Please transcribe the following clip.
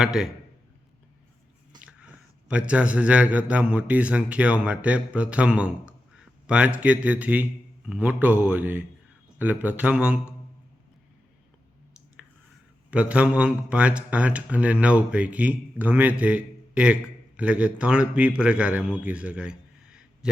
માટે 50,000 કરતાં મોટી સંખ્યાઓ માટે પ્રથમ અંક 5 કે તેથી મોટો હોવો જોઈએ. એટલે પ્રથમ અંક 5, 8 અને 9 પૈકી ગમે તે એક, એટલે કે 3 પી પ્રકારે મૂકી શકાય.